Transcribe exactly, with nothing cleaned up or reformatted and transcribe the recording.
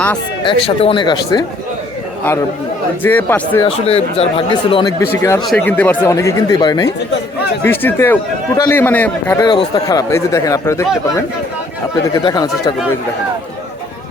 মাছ একসাথে অনেক আসছে, আর যে পারছে আসলে যার ভাগ্যে ছিল অনেক বেশি কেনার সে কিনতে পারছে, অনেকে কিনতেই পারে নাই। বৃষ্টিতে টোটালি মানে ঘাটের অবস্থা খারাপ। এই যে দেখেন, আপনারা দেখতে পাবেন, আপনাদেরকে দেখানোর চেষ্টা করবো। এই যে দেখেন।